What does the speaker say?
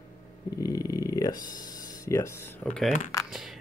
Yes, okay.